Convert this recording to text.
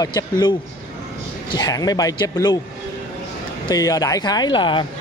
JetBlue, hãng máy bay JetBlue. Thì đại khái là.